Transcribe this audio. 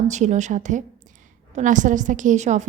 ছিল সাথে। তো নাস্তা টাস্তা খেয়ে এসে অফিস।